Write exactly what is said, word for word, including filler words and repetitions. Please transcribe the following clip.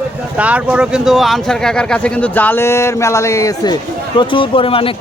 তারপরও কিন্তু আনসার কাকার কাছে কিন্তু জালের মেলা লেগে গেছে প্রচুর পরিমাণে।